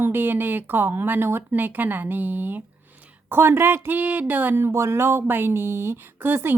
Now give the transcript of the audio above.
DNA ของมนุษย์ในขณะนี้ คนแรกที่เดินบนโลกใบนี้คือสิ่ง